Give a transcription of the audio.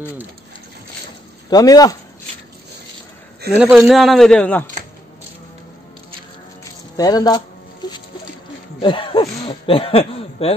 ടോമി വാ, നിന്നെ പെണ്ണ് കാണാൻ വരിക. പേരെന്താ?